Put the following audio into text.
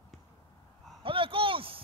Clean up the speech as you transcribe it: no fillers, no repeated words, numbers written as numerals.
Allez, koers!